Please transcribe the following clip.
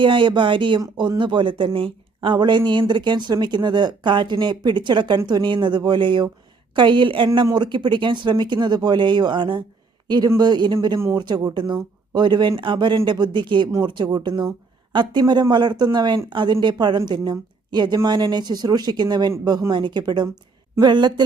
ഭാര്യയും ഒന്നുപോലെ തന്നെ. അവളെ നിയന്ത്രിക്കാൻ ശ്രമിക്കുന്നത് കാറ്റിനെ പിടിച്ചടക്കാൻ തുനിയുന്നത് പോലെയോ കയ്യിൽ എണ്ണ മുറുക്കി പിടിക്കാൻ ശ്രമിക്കുന്നത് പോലെയോ ആണ്. ഇരുമ്പ് ഇരുമ്പിന് മൂർച്ച കൂട്ടുന്നു. ഒരുവൻ അപരന്റെ ബുദ്ധിക്ക് മൂർച്ച കൂട്ടുന്നു. അത്തിമരം വളർത്തുന്നവൻ അതിന്റെ പഴം തിന്നും. യജമാനനെ ശുശ്രൂഷിക്കുന്നവൻ ബഹുമാനിക്കപ്പെടും. വെള്ളത്തിൽ.